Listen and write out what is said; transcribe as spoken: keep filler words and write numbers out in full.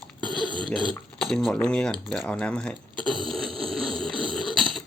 เดี๋ยวกินหมดลูกนี้ก่อน เดี๋ยวเอาน้ำมาให้